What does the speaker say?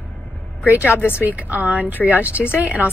Great job this week on Triage Tuesday, and I'll